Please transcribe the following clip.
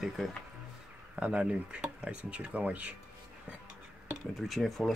Că n-are nimic. Hai să încercăm aici. Pentru cine folosește.